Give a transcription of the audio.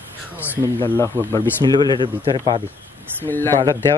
বিসমিল্লাহ, আল্লাহু আকবার। বিসমিল্লাহ বলে এটার ভিতরে পা দি। বিসমিল্লাহ। পাটা দেওয়া।